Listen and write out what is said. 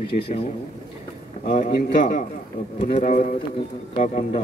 చేశాము. ఇంకా పునరావృతం కాకుండా.